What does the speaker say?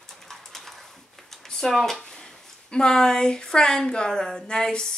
So my friend got a nice